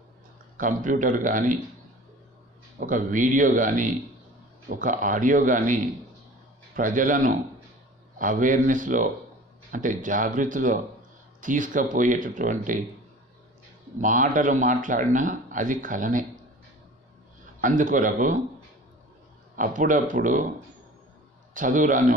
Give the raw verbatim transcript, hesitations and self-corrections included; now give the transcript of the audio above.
Computer కానీ, ఒక video కానీ, ఒక ఆడియో కానీ ప్రజలను అవేర్నెస్లో అంటే జాగృతిలో తీసుకుపోయేటటువంటి మాటలు మాట్లాడినా అది కళనే. అందుకొరకు అప్పుడప్పుడు చదువురాని.